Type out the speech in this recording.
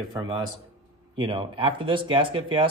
From us, you know, after this gasket fiasco.